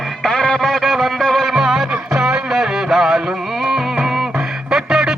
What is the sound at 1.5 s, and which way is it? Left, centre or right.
Music, centre.